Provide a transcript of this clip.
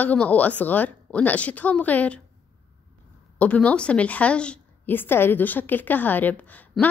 أغمق وأصغر ونقشتهم غير. وبموسم الحج يستأردوا شك الكهارب مع.